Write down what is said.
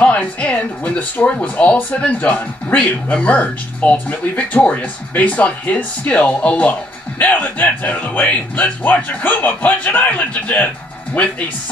Times, and when the story was all said and done, Ryu emerged ultimately victorious based on his skill alone. Now that that's out of the way, let's watch Akuma punch an island to death! With a